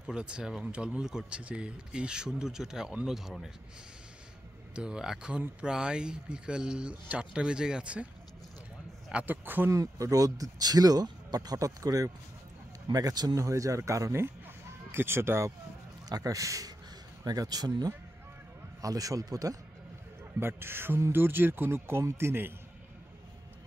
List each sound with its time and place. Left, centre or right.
0.0 s speech: centre
4.7 s speech: centre
9.1 s speech: right
9.7 s speech: right
13.4 s speech: right
16.1 s speech: right
17.2 s speech: right
18.8 s speech: right
20.3 s speech: right